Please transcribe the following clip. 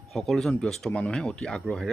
সকলোজন ব্যস্ত মানুহে অতি আগ্ৰহেৰে।